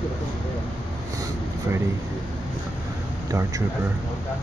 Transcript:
Freddy, Dark Trooper.